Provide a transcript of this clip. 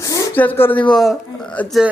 শেষ করে দিব। আচ্ছা।